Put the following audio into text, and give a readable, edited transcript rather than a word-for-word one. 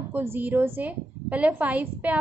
आपको 0 से पहले 5 पे।